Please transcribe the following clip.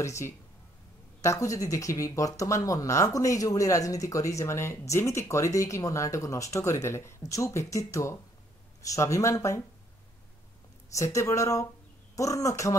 କରିଛି, ତାକୁ ଯଦି ଦେଖିବି, ବର୍ତ୍ତମାନ ମୋ ନାଁକୁ ନେଇ ଯେଉଁଭଳି ରାଜନୀତି କରି ସେମାନେ ଯେମିତି କରିଦେଇକି ମୋ ନାଁଟାକୁ ନଷ୍ଟ କରିଦେଲେ, ଯେଉଁ ବ୍ୟକ୍ତିତ୍ୱ ସ୍ୱାଭିମାନ ପାଇଁ ସେତେବେଳର ପୂର୍ଣ୍ଣ କ୍ଷମତା।